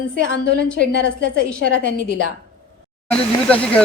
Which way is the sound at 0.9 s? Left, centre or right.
Left.